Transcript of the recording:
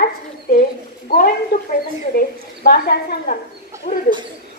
As we say, going to present today Bhasha Sangam, Urdu.